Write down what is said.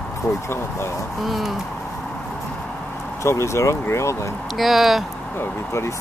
Koi carp they are. Trouble is they're hungry, aren't they? Yeah. Oh, it'll be bloody.